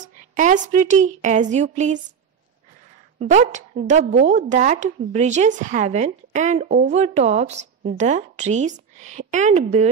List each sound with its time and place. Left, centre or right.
0.0 s a woman's voice: right
3.2 s a woman's voice: right